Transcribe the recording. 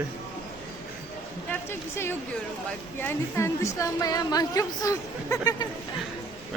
Yapacak bir şey yok diyorum bak. Yani sen dışlanmaya mahkumsun.